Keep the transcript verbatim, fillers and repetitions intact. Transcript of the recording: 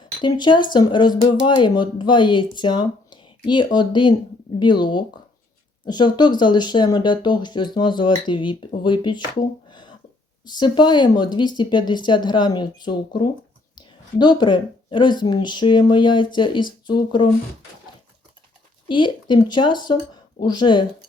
Тим часом розбиваємо два яйця і один білок. Жовток залишаємо для того, щоб змазувати випічку. Всипаємо двісті п'ятдесят грамів цукру. Добре розмішуємо яйця із цукром. І тим часом уже